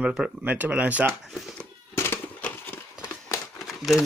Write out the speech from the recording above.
meant to pronounce that.